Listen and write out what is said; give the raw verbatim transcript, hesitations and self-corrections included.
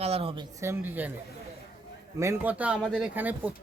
Colour হবে same ডিজাইনের। Main কথা, আমাদের এখানে।